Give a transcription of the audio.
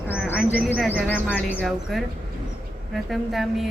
अंजली राजाराम आडेगावकर. प्रथमतः मी